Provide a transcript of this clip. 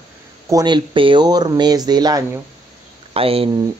con el peor mes del año en